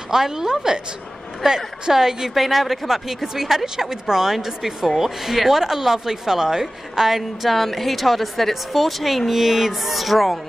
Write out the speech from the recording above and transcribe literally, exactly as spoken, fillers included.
I love it that uh, you've been able to come up here, because we had a chat with Brian just before. Yeah. What a lovely fellow. And um, he told us that it's fourteen years strong.